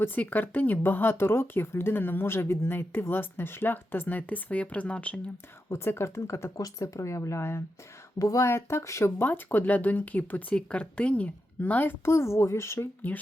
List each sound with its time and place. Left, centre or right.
0.0 s speech: left
5.6 s speech: left
8.2 s speech: left
8.4 s speech: left
9.0 s speech: left